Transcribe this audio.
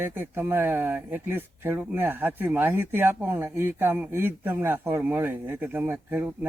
કે તમે એટલીસ્ટ ખેડૂતને સાચી માહિતી આપો ને એ કામ એ જ તમને આ ફળ મળે છે કે તમે ખેડૂતને.